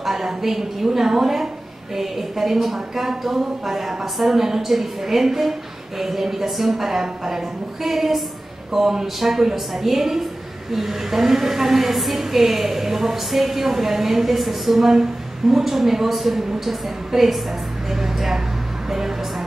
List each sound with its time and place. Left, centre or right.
0.0 s a woman's voice: centre